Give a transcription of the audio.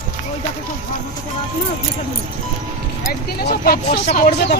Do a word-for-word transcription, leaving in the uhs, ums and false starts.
ওই দেখো সব ঘর মতো করা আছে না, ওগুলো সব নিচ্ছে। একদিনে সব বর্ষা পড়বে।